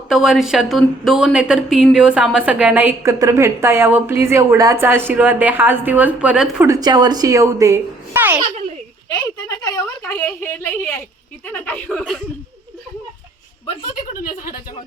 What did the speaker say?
फक्त वर्षातून 2 नाही तर 3 दिवस आम्हा सगळ्यांना एकत्र भेटता यावं. प्लीज एवढाच आशीर्वाद दे, हाच दिवस परत पुढच्या वर्षी येऊ दे. ए, इथे नका येऊ बरं का, हे हे लय हे आहे, इथे नका येऊ. बरं, तू तिकडून ये झाडाच्या मागे.